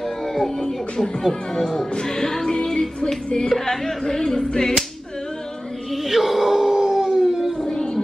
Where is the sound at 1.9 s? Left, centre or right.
Left.